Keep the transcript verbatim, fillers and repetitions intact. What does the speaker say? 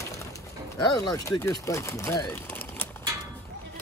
I like to stick this steak in the bag.